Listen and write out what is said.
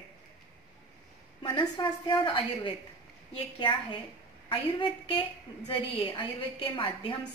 मनस्वास्थ्य और आयुर्वेद ये क्या है? आयुर्वेद के जरिए, आयुर्वेद के माध्यम।